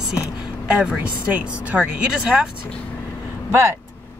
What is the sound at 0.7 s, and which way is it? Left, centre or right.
Speech, centre.